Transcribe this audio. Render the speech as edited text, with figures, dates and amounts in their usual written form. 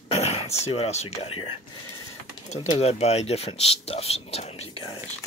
Let's see what else we got here. Sometimes I buy different stuff sometimes, you guys.